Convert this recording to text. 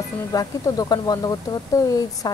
Minute বাকি, তো দোকান বন্ধ করতে করতে ওই।